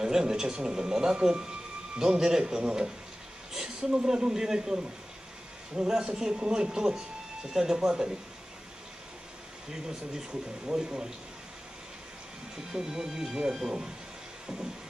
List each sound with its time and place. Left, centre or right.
0.0 s a man's voice: centre
9.7 s a man's voice: centre
12.7 s a man's voice: centre